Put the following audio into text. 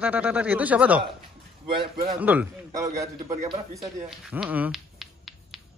Itu siapa toh? Banyak banget. Endul. Kalau nggak di depan kamera bisa dia.